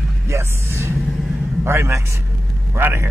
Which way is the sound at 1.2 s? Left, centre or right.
Centre.